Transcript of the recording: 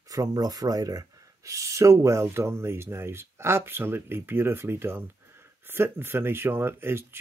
from Roughryder. So well done, these knives. Absolutely beautifully done. Fit and finish on it is